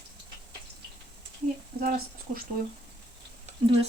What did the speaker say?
І зараз скуштую. Дуже.